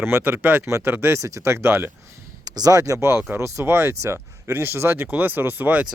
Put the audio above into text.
Метр 5, метр 10 і так далі. Задня балка розсувається, вірніше, задні колеса розсуваються.